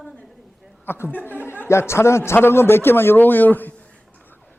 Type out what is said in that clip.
아, 야, 자전거 몇 개만 요러고 요러고.